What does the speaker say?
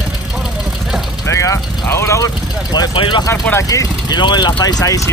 Venga, agur, agur. Podéis bajar por aquí y luego enlazáis ahí si